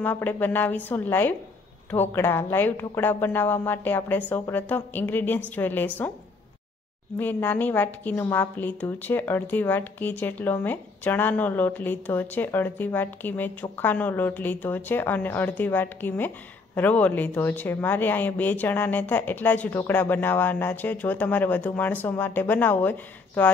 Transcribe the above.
આપણે બનાવીશું live dhokla. Live dhokla બનાવવા માટે આપણે સૌપ્રથમ ઇન્ગ્રીડિયન્ટ્સ જોઈ લઈશું. મેં નાની વાટકીનું માપ લીધું છે. અડધી વાટકી જેટલો મેં ચણાનો લોટ લીધો છે, અડધી વાટકી મેં ચોખાનો લોટ લીધો છે અને અડધી વાટકી મેં રવો લીધો છે. મારે અહીંયા બે જણાને થાય એટલા જ ઢોકળા બનાવવાના છે. જો તમારે વધુ માણસો માટે બનાવવો હોય તો આ